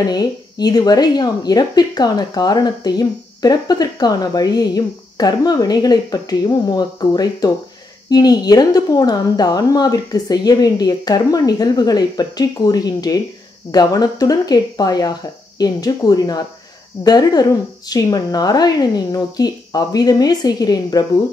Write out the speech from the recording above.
இதுவரை யாம் இறப்பிற்கான காரணத்தையும் பிறப்பதற்கான வழியையும் கர்ம வினைகளைப் பற்றியும் உமக்கு உரைத்தோம். இனி இறந்து போன அந்த ஆன்மாவிற்கு செய்ய வேண்டிய கர்ம நிகழ்வுகளை பற்றி கூறுகின்றேன், கவனத்துடன் கேட்பாயாக என்று கூறினார். கருடரும் ஸ்ரீமன் நாராயணனை நோக்கி, அவ்விதமே செய்கிறேன் பிரபு.